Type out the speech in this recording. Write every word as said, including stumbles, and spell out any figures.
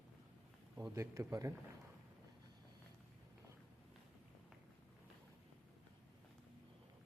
ও দেখতে পারেন।